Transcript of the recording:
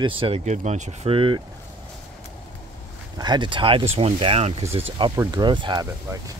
This set a good bunch of fruit. I had to tie this one down because it's upward growth habit. Like,